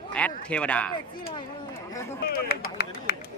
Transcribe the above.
แอดเทวดา